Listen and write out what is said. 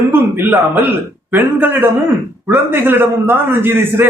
தெம்பும் இல்லாமல் பெண்களிடமும் குழந்தைகளிடமும் தான் சிறை.